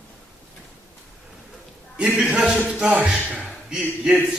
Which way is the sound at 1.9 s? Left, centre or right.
Centre.